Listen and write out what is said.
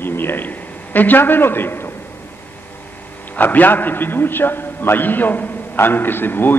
Miei. E già ve l'ho detto. Abbiate fiducia, ma io, anche se voi